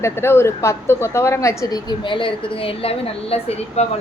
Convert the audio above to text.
கிட்டத்தட்ட ஒரு 10 கொத்தவரங்காய் செடிக்கு மேலே இருக்குதுங்க. எல்லாமே நல்லா செழிப்பாக.